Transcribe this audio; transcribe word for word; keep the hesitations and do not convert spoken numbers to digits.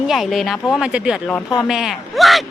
ใหญ่เลยนะ เพราะว่ามันจะเดือดร้อนพ่อแม่